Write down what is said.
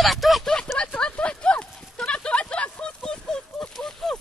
Tuvat, tuvat, tuvat, tuvat, tuvat, tuvat, tuvat, tuvat, tuvat, tuvat, 6, 6, 6, 6, 6, 6.